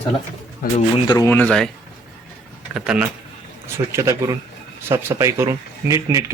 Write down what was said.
चला, माझं ऊन तर ऊनच आहे खतरनाक. स्वच्छता करून, साफसफाई करून नीट नीट.